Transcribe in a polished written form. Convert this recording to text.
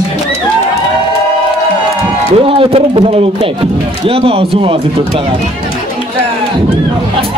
Ihan yhtä rumpusalo kuin keikka. Jäbä on suosittu tänään.